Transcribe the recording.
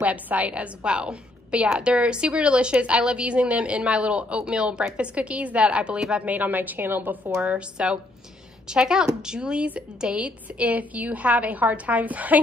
Website as well. But yeah, they're super delicious. I love using them in my little oatmeal breakfast cookies that I believe I've made on my channel before. So check out Joolies Dates if you have a hard time